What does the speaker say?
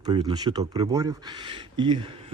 Відповідно, щиток приборів і